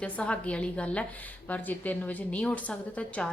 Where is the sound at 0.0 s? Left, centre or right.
Centre.